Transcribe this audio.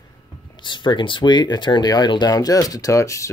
It's freaking sweet. I turned the idle down just a touch.